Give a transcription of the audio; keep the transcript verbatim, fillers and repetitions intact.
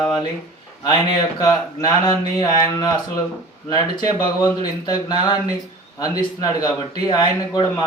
రావాలి. ఆయన యొక్క జ్ఞానాన్ని, ఆయన అసలు నడిచే భగవంతుడు ఇంత జ్ఞానాన్ని అందిస్తున్నాడు కాబట్టి ఆయన కూడా మా.